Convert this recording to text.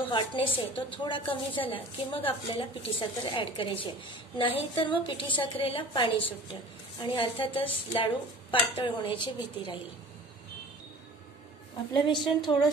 Hotness आहे तो थोडा कमी झाला की मग आपल्याला पिठी साखर ॲड करायची आहे, नाही तर मग पिठी साखरेला पाणी सुटतं आणि अर्थातच लाडू पातळ होण्याची भीती राहील. आपलं मिश्रण थोडं.